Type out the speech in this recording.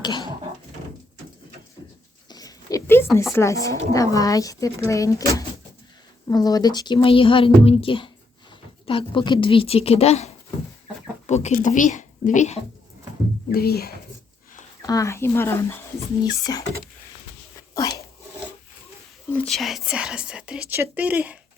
І ти знеслась? Давай, тепленьке. Молодочки мої гарнюнькі. Так, поки дві тільки, да? Поки дві, дві, дві. А, і маран знісся. Ой. Получається, раз, два, три, чотири.